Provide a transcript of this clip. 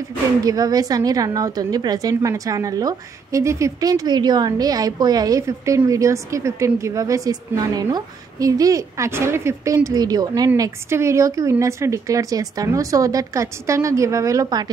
15 give అవేస్ అని run అవుతుంది present మన ఛానల్లో. ఇది 15th video అండి. అయిపోయాయి 15 వీడియోస్కి 15 గివ్ అవేస్ ఇస్తున్నాను నేను. ఇది actually 15th video. నేను నెక్స్ట్ వీడియోకి విన్నర్స్ని డిక్లేర్ చేస్తాను. సో that ఖచ్చితంగా గివ్ అవేలో.